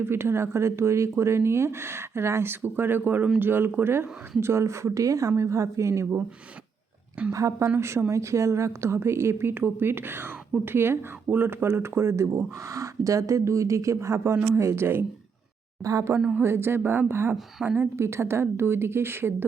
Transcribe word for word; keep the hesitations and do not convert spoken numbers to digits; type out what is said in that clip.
পিঠার আকারে তৈরি করে নিয়ে রাইস কুকারে গরম জল করে জল ফুটিয়ে আমি ভাপিয়ে নেব। ভাপানোর সময় খেয়াল রাখতে হবে এপিঠ ওপিঠ উঠিয়ে উলট পালট করে দেব, যাতে দুই দিকে ভাপানো হয়ে যায়। ভাপানো হয়ে যায় বা ভাপ মানে পিঠাটা দুই দিকে সেদ্ধ।